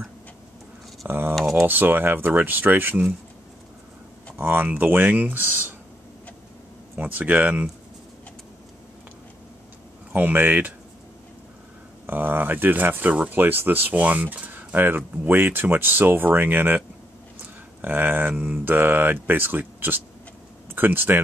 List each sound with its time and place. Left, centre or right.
1.0 s speech: right
4.4 s speech: right
7.0 s speech: right
10.1 s speech: right
12.1 s speech: right
17.8 s speech: right